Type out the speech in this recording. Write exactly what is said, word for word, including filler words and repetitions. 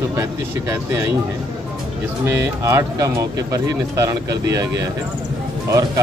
सौ पैंतीस शिकायतें आई हैं, जिसमें आठ का मौके पर ही निस्तारण कर दिया गया है और।